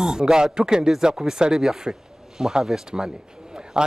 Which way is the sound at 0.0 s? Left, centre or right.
Centre.